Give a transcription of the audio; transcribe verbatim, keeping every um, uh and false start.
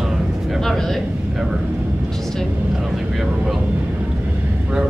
Ever. Not really? Ever. Interesting. I don't think we ever will. We're